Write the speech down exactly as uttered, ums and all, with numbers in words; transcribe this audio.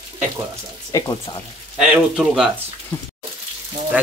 Ecco la salsa. E col sale. È rotto lo cazzo. No.